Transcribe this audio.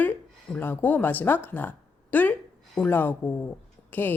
올라오고 마지막 하나, 둘 올라오고. 오케이.